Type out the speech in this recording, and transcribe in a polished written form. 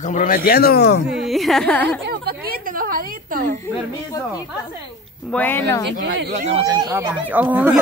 Comprometiendo. Sí. Es un poquito enojadito. Permiso. Bueno. Obvio.